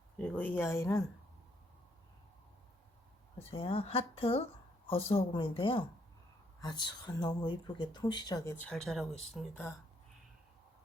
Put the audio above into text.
그리고 이 아이는 보세요. 하트 어서음인데요. 아주 너무 이쁘게 통실하게 잘 자라고 있습니다.